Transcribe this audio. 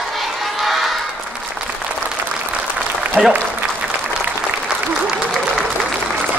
拍照。